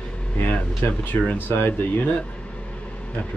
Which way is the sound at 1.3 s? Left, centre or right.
Left.